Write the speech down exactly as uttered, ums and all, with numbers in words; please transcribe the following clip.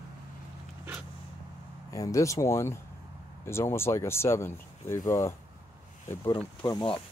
And this one is almost like a seven. They've uh, they put them put them up.